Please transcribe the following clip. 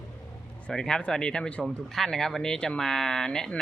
สวัสดีครับ สวัสดีท่านผู้ชมทุกท่านนะครับ วันนี้จะมาแนะน